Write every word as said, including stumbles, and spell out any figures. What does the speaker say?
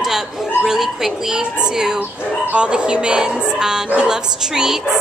Up really quickly to all the humans. Um, he loves treats.